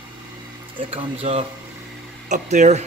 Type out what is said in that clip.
It comes up there.